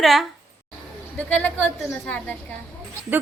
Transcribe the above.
దుకాణంలోకి వస్తున్నా సార్దక్క.